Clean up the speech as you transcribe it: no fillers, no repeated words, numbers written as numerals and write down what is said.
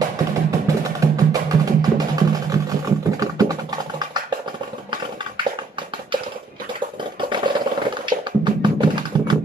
(no speech)